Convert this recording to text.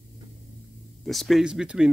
The space between